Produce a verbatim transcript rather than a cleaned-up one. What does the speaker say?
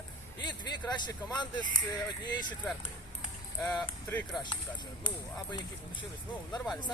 І дві кращі команди з е, однієї четвертої. Е, три кращі даже. Ну, або які вийшли. Ну, нормально.